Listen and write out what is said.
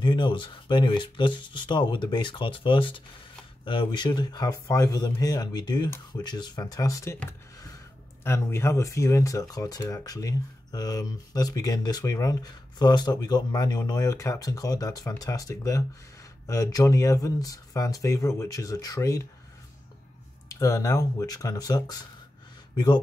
Who knows? But anyways, let's start with the base cards first. We should have 5 of them here, and we do, which is fantastic. And we have a few insert cards here, actually. Let's begin this way round. First up, we got Manuel Neuer, captain card. That's fantastic there. Jonny Evans, fans' favourite, which is a trade now, which kind of sucks. We got